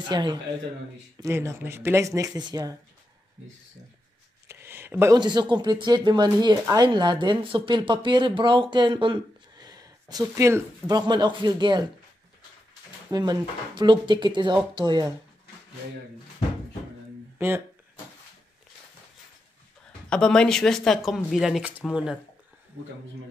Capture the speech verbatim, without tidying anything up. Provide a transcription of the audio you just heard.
Jahr hier. Ach, Eltern noch nicht. Nee, noch nicht. Vielleicht nächstes Jahr. Nächstes Jahr. Bei uns ist es so kompliziert, wenn man hier einladen, so viel Papiere brauchen und so viel braucht man auch viel Geld. Wenn man Flugticket ist auch teuer. Ja, ja, die manchmal dann. Ja. Aber meine Schwester kommt wieder nächsten Monat. Gut, dann muss man.